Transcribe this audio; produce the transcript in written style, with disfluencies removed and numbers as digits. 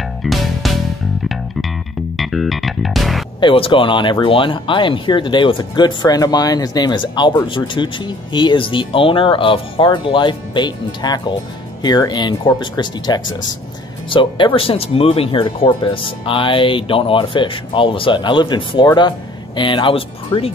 Hey, what's going on, everyone? I am here today with a good friend of mine. His name is Albert Zertuche. He is the owner of Hard Life Bait and Tackle here in Corpus Christi, Texas. So ever since moving here to Corpus, I don't know how to fish all of a sudden. I lived in Florida, and I was pretty